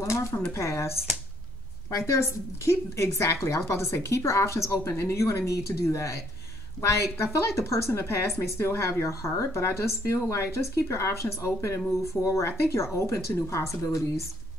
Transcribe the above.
One more from the past. Like there's, keep, exactly. I was about to say, keep your options open, and you're going to need to do that. Like, I feel like the person in the past may still have your heart, but I just feel like just keep your options open and move forward. I think you're open to new possibilities.